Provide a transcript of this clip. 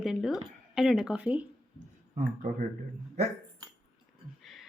ಉಂಡು ಎಡ್ಡೆ ಕಾಫಿ. ಹಾಂ, ಕಾಫಿ.